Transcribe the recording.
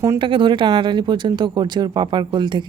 ফোনটাকে ধরে টানাটানি পর্যন্ত করছে ওর পাপার কোল থেকে।